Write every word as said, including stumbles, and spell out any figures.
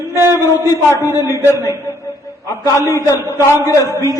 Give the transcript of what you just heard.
جنے ورودھی پارٹی دے لیڈر نیں، اکالی دل، کانگریس، بی جے۔